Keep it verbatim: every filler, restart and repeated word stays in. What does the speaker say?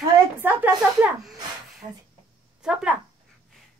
A ver, sopla, sopla. Así. Sopla.